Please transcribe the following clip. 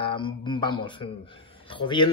Vamos, jodiendo.